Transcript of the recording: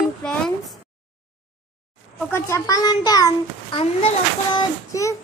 Friends. ఒక చెప్పాలంటే అందరు ఒకరు వచ్చి.